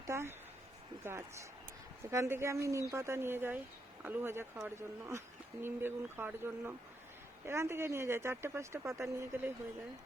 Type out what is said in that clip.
একটা গাছ, এখান থেকে আমি নিম পাতা নিয়ে যাই আলু ভাজা খাওয়ার জন্য, নিম বেগুন খাওয়ার জন্য এখান থেকে নিয়ে যাই। 4টে 5টা পাতা নিয়ে গেলেই হয়ে যায়।